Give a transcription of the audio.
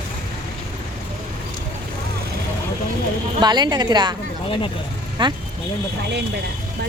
ಬಾಳೆಹಣ್ಣು ತಗೋತೀರಾ? ಹಾಂ. ಬಾಳೆಹಣ್ಣು ಬೇಡ.